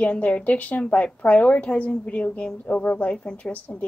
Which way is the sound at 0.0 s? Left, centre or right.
Left.